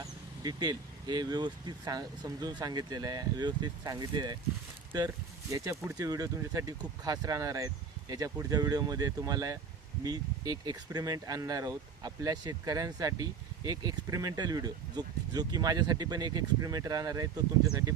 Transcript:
Detail हे व्यवस्थित समजून सांगितलेलं आहे, व्यवस्थित सांगितलेलं आहे. तर याच्या पुढचे व्हिडिओ तुमच्यासाठी खूप खास राहणार आहेत. याच्या पुढच्या व्हिडिओमध्ये तुम्हाला मी एक एक्सपेरिमेंट आणणार आहोत आपल्या शेतकऱ्यांसाठी, एक एक्सपेरिमेंटल व्हिडिओ जो की माझ्यासाठी पण एक एक्सपेरिमेंट राहणार आहे, तो तुमच्यासाठी.